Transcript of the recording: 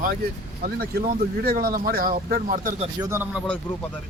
ಹಾಗೆ ಅಲ್ಲಿನ ಕೆಲವೊಂದು ವಿಡಿಯೋಗಳೆಲ್ಲ ಮಾಡಿ ಅಪ್ಡೇಟ್ ಮಾಡ್ತಾ ಇರ್ತಾರೆ. ಯೋಧ ನಮನ ಬಳಗ ಗ್ರೂಪ್ ಅದ ರೀ.